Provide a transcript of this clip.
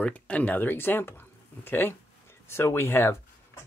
Work another example. Okay, so we have